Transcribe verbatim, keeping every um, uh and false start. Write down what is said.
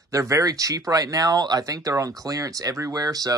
They're very cheap right now. I think they're on clearance everywhere, so